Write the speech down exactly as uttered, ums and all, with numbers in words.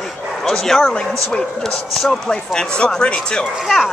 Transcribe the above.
Just Oh, yeah. darling and sweet, just so playful. And so fun. Pretty, too. Yeah.